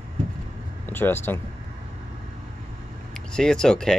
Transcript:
Interesting. See, it's okay.